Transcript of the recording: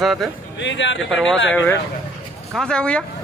साथ है ये प्रवास आए हुए। कहाँ से आए भैया?